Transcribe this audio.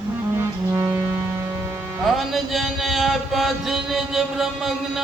અન જેને આપ્યા છે નિજ બ્રહ્મ.